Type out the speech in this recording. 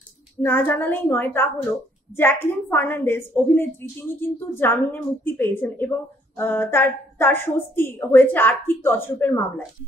না জানালেই নয় তা হলো জ্যাকলিন ফার্নান্ডেস অভিনেত্রী, তিনি কিন্তু জামিনে মুক্তি পেয়েছেন এবং তার স্বস্তি হয়েছে আর্থিক তছরূপের মামলায়।